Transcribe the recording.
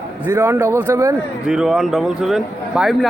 0177 0177 5।